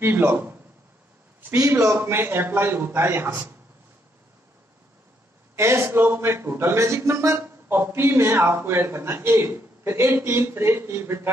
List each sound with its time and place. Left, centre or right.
0.0 s a man's voice: right
1.5 s a man's voice: right
5.6 s a man's voice: right